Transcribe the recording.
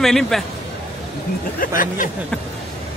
मैं नहीं पहनिए।